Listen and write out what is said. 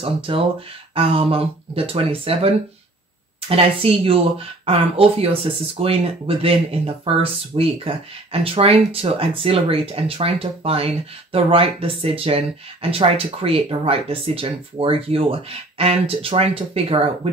Until the 27th. And I see you, Ophiuchus is going within in the first week and trying to accelerate and trying to find the right decision and try to create the right decision for you and trying to figure out.